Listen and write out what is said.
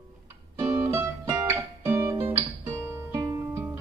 (no speech)